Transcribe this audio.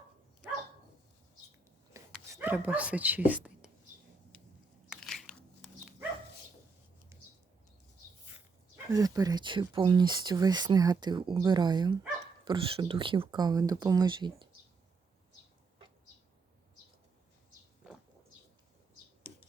Це треба все чистити. Заперечую повністю весь негатив убираю. Прошу духів кави, допоможіть.